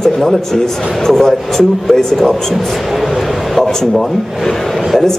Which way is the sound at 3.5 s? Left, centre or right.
Centre.